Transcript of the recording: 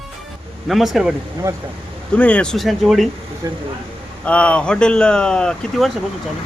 नमस्कार पाटील. नमस्कार. तुम्ही सुशांतचे वडील? सुशांतचे वडील. हॉटेल किती वर्षापासून चालू आहे?